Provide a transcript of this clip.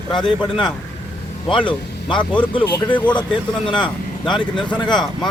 ప్రాధేయపడిన వాళ్ళు మా కోరికలు ఒకటి కూడా తీర్చనందున దానికి నిరసనగా మా